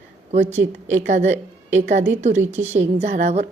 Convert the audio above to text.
क्वचित एखादी तुरीची शेंग झाडावर.